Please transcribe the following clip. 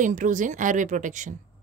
Improves in airway protection.